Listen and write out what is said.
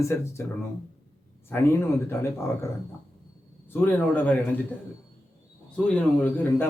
அனுசரித்து செல்லணும். சனின்னு வந்துட்டாலே பாவக்கரன் தான். சூரியனோட வேறு இணைஞ்சிட்டாரு. சூரியன் உங்களுக்கு 2ஆம்.